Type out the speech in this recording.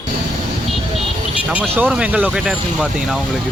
நம்ம ஷோரூம் எங்கே லொக்கேட்டாக இருக்குன்னு பார்த்தீங்கன்னா உங்களுக்கு.